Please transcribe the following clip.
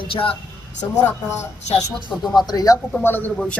त्यांच्या समोर आपल्याला शाश्वत करतो. मात्र या कुटुंबाला जर भविष्यात.